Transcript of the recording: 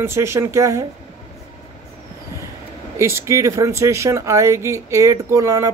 Differentiation क्या है? इसकी डिफ्रेंशिएशन आएगी, 8 को लाना।